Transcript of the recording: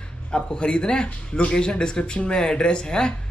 आपको खरीदने हैं, लोकेशन डिस्क्रिप्शन में एड्रेस है।